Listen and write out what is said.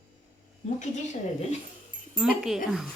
मुकी दिसत. मुकी.